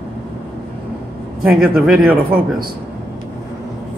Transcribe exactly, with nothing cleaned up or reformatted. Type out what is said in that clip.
Can't get the video to focus.